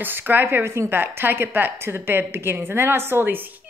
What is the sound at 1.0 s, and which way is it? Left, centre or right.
A woman's voice, right.